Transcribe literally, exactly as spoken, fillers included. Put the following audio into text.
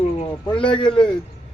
पडले गेले.